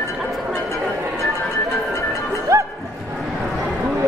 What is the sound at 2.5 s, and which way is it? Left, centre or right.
Music, right.